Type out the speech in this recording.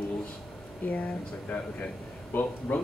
Yeah. Things like that. Okay. Well,